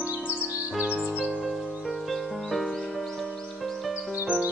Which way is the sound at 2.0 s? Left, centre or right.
Centre.